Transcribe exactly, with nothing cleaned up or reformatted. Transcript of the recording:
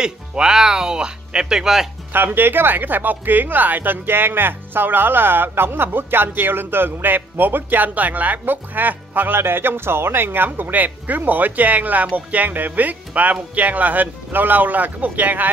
Wow, đẹp tuyệt vời. Thậm chí các bạn có thể bọc kín lại từng trang nè, sau đó là đóng thành bức tranh treo lên tường cũng đẹp. Một bức tranh toàn lá bút ha, hoặc là để trong sổ này ngắm cũng đẹp. Cứ mỗi trang là một trang để viết và một trang là hình. Lâu lâu là có một trang hai.